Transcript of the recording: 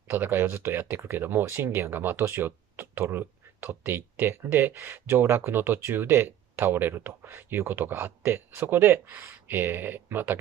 戦いをずっとやっていくけども、信玄がまあ年を取っていって、で、上洛の途中で倒れるということがあって、そこで、まあ、武